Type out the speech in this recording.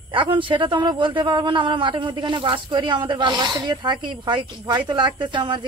এখন সেটা তো আমরা বলতে পারবো না, আমরা মাঠের মধ্যেখানে বাস করি, আমাদের বাল বাচ্চা নিয়ে থাকি, ভয় তো লাগতেছে আমার।